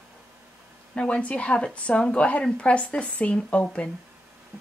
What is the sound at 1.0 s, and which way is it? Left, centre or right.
Speech, centre.